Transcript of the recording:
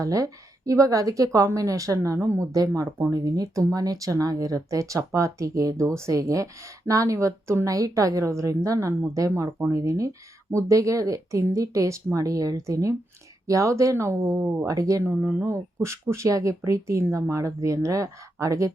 ಇವಾಗ ಅದಕ್ಕೆ ಕಾಂಬಿನೇಷನ್ ನಾನು ಮುದ್ದೆ ಮಾಡ್ಕೊಂಡಿದ್ದೀನಿ. ತುಂಬಾ ಚೆನ್ನಾಗಿರುತ್ತೆ ಚಪಾತಿಗೆ, ದೋಸೆಗೆ. ನಾನಿವತ್ತು ನೈಟ್ ಆಗಿರೋದ್ರಿಂದ ನಾನು ಮುದ್ದೆ ಮಾಡ್ಕೊಂಡಿದ್ದೀನಿ. ಮುದ್ದೆಗೆ ತಿಂದು ಟೇಸ್ಟ್ ಮಾಡಿ ಹೇಳ್ತೀನಿ. ಯಾವುದೇ ನಾವು ಅಡುಗೆನೂ ಖುಷಿ ಖುಷಿಯಾಗಿ ಪ್ರೀತಿಯಿಂದ ಮಾಡಿದ್ವಿ ಅಂದರೆ ಅಡುಗೆ.